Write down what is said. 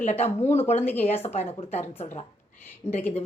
இல்லாட்டா 3 குழந்தைங்க ஏசப்பா எனக்கு கொடுத்தாருன்னு சொல்கிறான். இன்றைக்கு இந்த.